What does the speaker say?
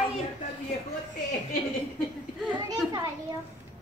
Ya está viejote. No le salió.